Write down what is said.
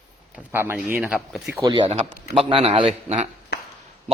สภาพมาอย่างนี้นะครับ กับซิโคเรียนะครับบล็อกหนาๆเลยนะฮะ